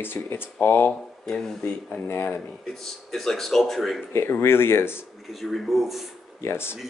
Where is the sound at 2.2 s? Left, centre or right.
Left.